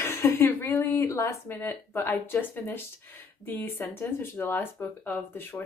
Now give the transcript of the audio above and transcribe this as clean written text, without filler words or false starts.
Really last minute, but I just finished The Sentence, which is the last book of the Shore